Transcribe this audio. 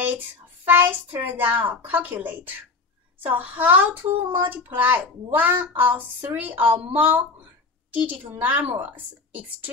Faster than a calculator. So how to multiply one or three or more digital numbers?